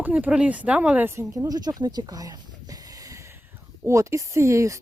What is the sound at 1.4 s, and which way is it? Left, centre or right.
Speech, right.